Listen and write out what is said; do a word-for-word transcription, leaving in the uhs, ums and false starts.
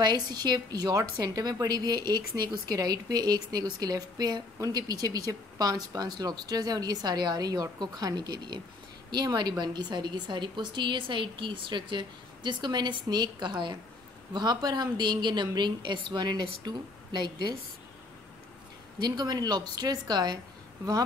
Y shape yacht centre में पड़ी हुई है, एक स्नेक उसके राइट पे, एक स्नेक उसके लेफ्ट पे है, उनके पीछे पीछे पांच पांच लॉबस्टर्स हैं और ये सारे आ रहे हैं यॉट को खाने के लिए। ये हमारी बन गई सारी की सारी पोस्टीरियर साइड की स्ट्रक्चर, जिसको मैंने स्नेक कहा है। वहाँ पर हम देंगे numbering S one and S two like this. जिनको मैंने लॉबस्टर्स कहा है वहाँ।